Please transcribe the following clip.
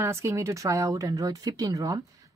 Asking me to try out Android 15 ROM.